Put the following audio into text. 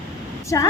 Ciao.